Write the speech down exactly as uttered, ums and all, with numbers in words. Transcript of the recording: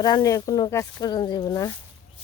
রান্না কোনো কাজ করন যাব না।